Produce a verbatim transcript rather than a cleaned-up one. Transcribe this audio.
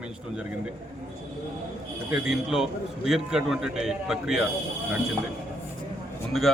నియమించడం జరిగింది. అయితే దీంట్లో సుదీర్ఘటువంటి ప్రక్రియ నడిచింది. ముందుగా.